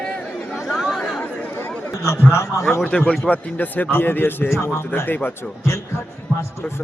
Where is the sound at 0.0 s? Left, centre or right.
Centre.